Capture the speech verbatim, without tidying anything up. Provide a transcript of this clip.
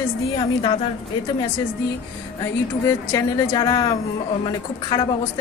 দিই, আমি দাদার এতে মেসেজ দিই, ইউটিউবের চ্যানেলে যারা মানে খুব খারাপ অবস্থায়।